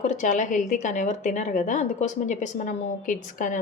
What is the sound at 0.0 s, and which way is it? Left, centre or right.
A woman's voice, left.